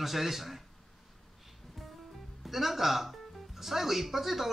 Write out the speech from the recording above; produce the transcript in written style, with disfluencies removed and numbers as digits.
の試合でしたね。で、なんか最後一発で倒